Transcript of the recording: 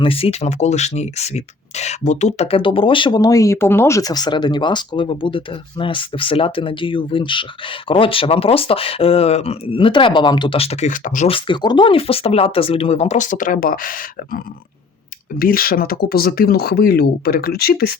Несіть в навколишній світ. Бо тут таке добро, що воно і помножиться всередині вас, коли ви будете нести, вселяти надію в інших. Коротше, вам просто не треба вам тут аж таких там жорстких кордонів поставляти з людьми, вам просто треба більше на таку позитивну хвилю переключитись.